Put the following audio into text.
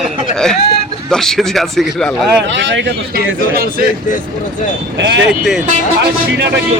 10 KG আছে কিনা আল্লাহ। সেই তেজ। আর সিনাটা কি?